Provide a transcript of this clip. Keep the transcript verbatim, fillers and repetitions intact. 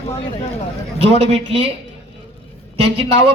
जोड भेटली, त्यांची नावं.